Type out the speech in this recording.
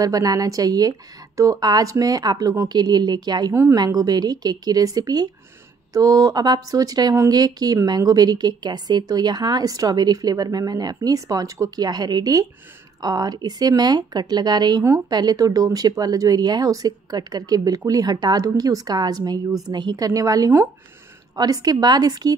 बनाना चाहिए। तो आज मैं आप लोगों के लिए लेके आई हूँ मैंगोबेरी केक की रेसिपी। तो अब आप सोच रहे होंगे कि मैंगोबेरी केक कैसे, तो यहाँ स्ट्रॉबेरी फ्लेवर में मैंने अपनी स्पॉन्ज को किया है रेडी और इसे मैं कट लगा रही हूँ। पहले तो डोम शेप वाला जो एरिया है उसे कट करके बिल्कुल ही हटा दूँगी, उसका आज मैं यूज़ नहीं करने वाली हूँ। और इसके बाद इसकी